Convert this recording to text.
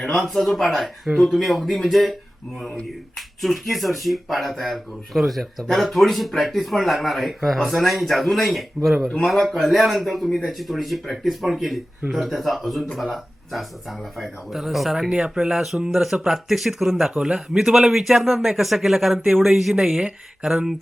ॲडव्हान्सचा जो पाडा आहे तो तुम्ही अगदी म्हणजे चुटकी सरशी पाडा तयार करू शकता. करू शकता. त्याला थोडीशी प्रॅक्टिस पण लागणार आहे. असं नाही जादू नाही आहे. तुम्हाला कळल्यानंतर तुम्ही त्याची थोडीशी प्रॅक्टिस पण केली तर त्याचा अजून तुम्हाला जास्त चांगला फायदा होईल. तर सरांनी आपल्याला सुंदर असं प्रात्यक्षिक करून दाखवलं. मी तुम्हाला विचारणार नाही कसं केलं, कारण ते एवढं इझी नाहीये, कारण.